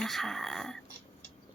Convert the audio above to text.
นะคะ